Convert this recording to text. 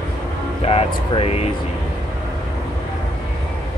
That's crazy.